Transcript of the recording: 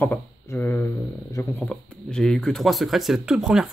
Pas. Je comprends pas. J'ai eu que 3 secrètes, c'est la toute première fois.